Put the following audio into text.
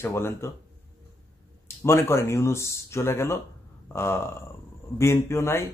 বলেন তো? মনে করেন ইউনূস চলে গেল, বিএনপিও নাই।